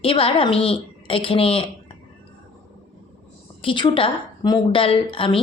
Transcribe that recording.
এবার আমি এখানে কিছুটা মুগ ডাল আমি